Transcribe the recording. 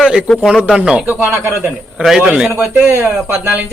ఎక్కువ కొనొద్దు అంటున్నావు. ఎక్కువ కొనక్కర్లేదండి. రైతుల్ని. వస్తే 14 నుంచి.